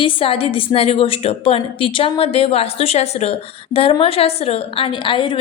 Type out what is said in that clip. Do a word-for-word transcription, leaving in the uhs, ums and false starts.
ती साधी दिसणारी गोष्ट, पण तिच्यामध्ये वास्तुशास्त्र, धर्मशास्त्र आणि आयुर्वेद.